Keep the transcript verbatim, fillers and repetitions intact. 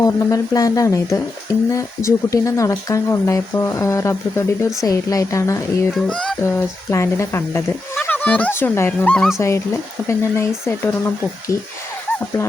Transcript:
Ornamental plant ആണ് ഇത്. ഇന്ന് ജൂക്കുട്ടീനെ നടക്കാൻ കൊണ്ടുപോയപ്പോൾ റബ്ബർ തൊടിയുടെ ഒരു സൈഡിലായിട്ടാണ് ഈ ഒരു പ്ലാന്റിനെ കണ്ടത്. നിറച്ചുണ്ടായിരുന്നു കേട്ടോ ആ സൈഡിൽ. അപ്പം ഞാൻ നൈസായിട്ട് ഒരെണ്ണം പൊക്കി. അപ്പോൾ.